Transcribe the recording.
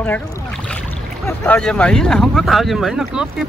Nè, có tàu về Mỹ nè, không có tàu về Mỹ nó cướp cái.